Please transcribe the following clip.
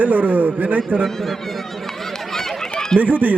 ஒரு வினைத்திறன் மிகுதி.